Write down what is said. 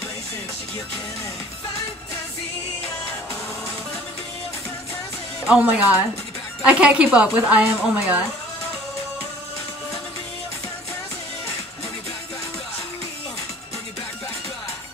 Oh my god. I can't keep up with I Am, oh my god.